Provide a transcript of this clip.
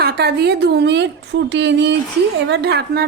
ঢাকা দিয়ে 2 মিনিট ফুটিয়ে নিয়েছি। এবার ঢাকনা।